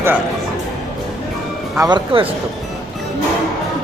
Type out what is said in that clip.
അവർക്ക് വിശക്കും.